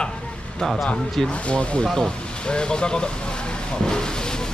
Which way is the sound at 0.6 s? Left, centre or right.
Centre.